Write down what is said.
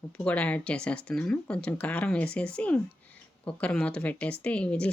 ఉప్పు కూడా యాడ్ చేసేస్తున్నాను. కొంచెం కారం వేసేసి కుక్కర్ మూత పెట్టేస్తే విజిల్.